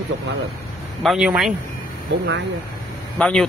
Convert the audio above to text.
Mã lực. Bao nhiêu máy? 4 máy. Bao nhiêu?